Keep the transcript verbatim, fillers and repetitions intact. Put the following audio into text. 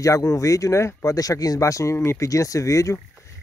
Algum vídeo, né? Pode deixar aqui embaixo me pedindo esse vídeo.